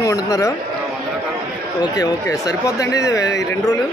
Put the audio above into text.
వండుతున్నారు. Okay okay, సరిపోద్దండి ఇది 2 రోజులు.